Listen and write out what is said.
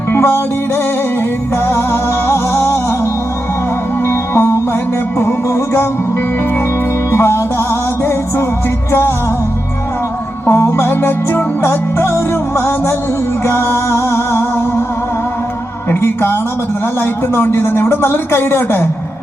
വാടിടേണ്ട ഓമന പൂമുഖം വാടാതെ സൂക്ഷിച്ച ഓമന ചുണ്ടത്തൊരുമ നൽകാ. എനിക്ക് കാണാൻ പറ്റുന്നില്ല, ലൈറ്റ് ഒന്ന് ഓൺ ചെയ്ത് തന്നെ. ഇവിടെ നല്ലൊരു കൈയ്യടി ആട്ടെ.